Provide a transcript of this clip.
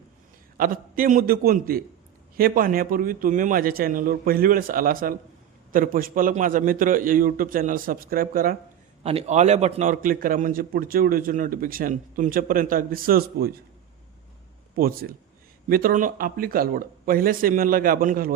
आता ते मुद्दे कोणते हे पाहण्यापूर्वी तुम्ही माझ्या चॅनलवर पहिली वेळेस आला असाल तर पशुपालक माझा मित्र या YouTube channel subscribe करा आणि ऑल या बटनावर क्लिक करा, म्हणजे पुढच्या व्हिडिओचे नोटिफिकेशन तुमच्यापर्यंत अगदी सहज पोहोचेल. मित्रांनो, आपली कालवड पहिल्या सेमेनला गाभण घालवा.